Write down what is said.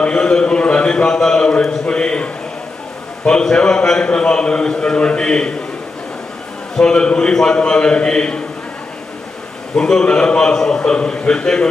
నియోజకవర్గంలో అన్ని ప్రాంతాల్లో కూడా ఎంచుకొని పలు సేవా కార్యక్రమాలు నిర్వహిస్తున్నటువంటి సోదరు నూరి ఫాతిమా గారికి గుంటూరు నగరపాలక సంస్థ ప్రత్యేక.